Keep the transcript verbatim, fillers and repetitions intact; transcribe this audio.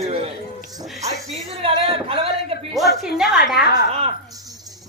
అవి ఫీజులు కలవ కలవలే ఇంకా ఓ ఫీజు. చిన్నవాడా. ఆ.